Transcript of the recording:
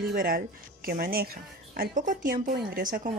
Liberal que maneja. Al poco tiempo ingresa como